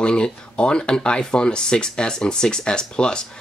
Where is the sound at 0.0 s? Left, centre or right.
Left.